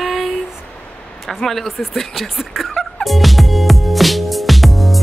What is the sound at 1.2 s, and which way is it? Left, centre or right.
Speech, centre.